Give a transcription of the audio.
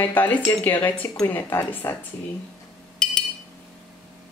Է տալիս և գեղեցիկ գույն է տալիս ածիլին։